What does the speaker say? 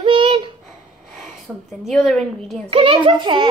Something. The other ingredients. Can I touch it?